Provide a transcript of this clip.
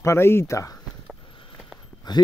Paradita. Así.